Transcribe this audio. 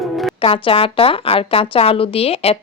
কাঁচা আটা আর কাঁচা আলু দিয়ে।